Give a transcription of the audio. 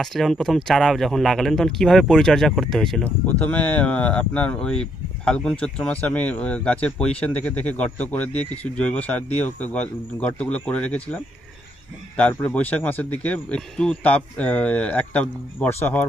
গাছটা যখন প্রথম চারা যখন লাগালেন তখন কিভাবে পরিচর্যা করতে হয়েছিল? প্রথমে আপনার ওই ফাল্গুন চৈত্র মাসে আমি গাছের পজিশন দেখে দেখে গর্ত করে দিয়ে কিছু জৈব সার দিয়ে ওকে গর্তগুলো করে রেখেছিলাম। তারপরে বৈশাখ মাসের দিকে একটু তাপ, একটা বর্ষা হওয়ার।